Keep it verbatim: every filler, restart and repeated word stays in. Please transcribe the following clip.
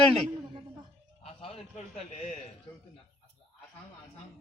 అండి.